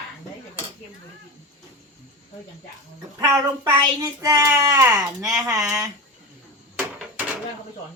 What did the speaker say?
ได้จะไปเข้มบ่ได้กิน เฮ้ยจางๆ กะเพราลงไปนะจ้า นะคะ เรื่องเขาไปสอน